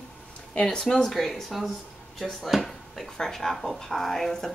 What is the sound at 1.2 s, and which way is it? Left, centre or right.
Speech, centre.